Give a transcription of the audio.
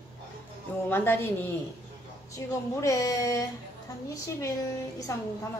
요 만다린이 지금 물에 한 20일 이상 담아.